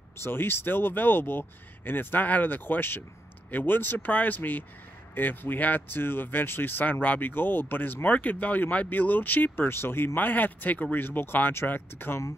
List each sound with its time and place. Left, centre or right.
0.2 s speech: left